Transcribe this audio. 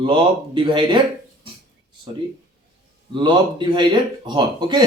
লব ডিভাইডেড হর। ওকে।